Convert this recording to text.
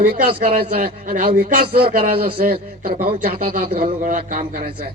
विकास करायचा आहे आणि हा विकास जर करायचा असेल तर भाऊंच्या हातात हात घालून काम करायचं आहे.